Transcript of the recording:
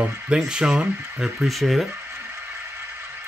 Thanks, Sean. I appreciate it.